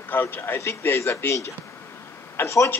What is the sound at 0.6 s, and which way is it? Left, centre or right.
Speech, left.